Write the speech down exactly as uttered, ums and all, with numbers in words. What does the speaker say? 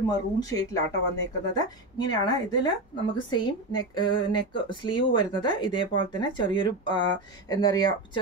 Maroon ഷെയ്ഡിലാട്ടോ വന്നേക്കുന്നത്. ഇങ്ങനെയാണ് ഇതിൽ നമുക്ക് same neck neck sleeve വരുന്നത്. ഇതേപോലെ തന്നെ ചെറിയൊരു, എന്താ പറയുക.